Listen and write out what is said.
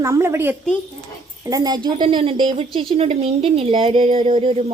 നമ്മളിവിടെ എത്തി. അല്ല, നജൂട്ടൻ ഡേവിഡ് ചേച്ചിനോട് മിണ്ടുന്നില്ല. ഒരു ഒരു ഒരു ഒരു.